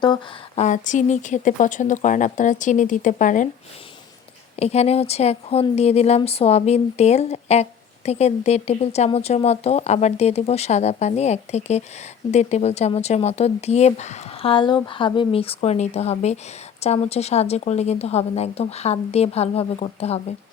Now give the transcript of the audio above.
তো চিনি খেতে পছন্দ করেন আপনারা চিনি দিতে পারেন। এখানে হচ্ছে এখন দিয়ে দিলাম সয়াবিন তেল 1 থেকে 1.5 টেবিল চামচের মতো। আবার দিয়ে দিব সাদা পানি 1 থেকে 1.5 টেবিল চামচের মতো। দিয়ে ভালোভাবে মিক্স করে নিতে হবে। চামচের সাহায্যে করলে কিন্তু হবে না, একদম হাত দিয়ে ভালোভাবে করতে হবে।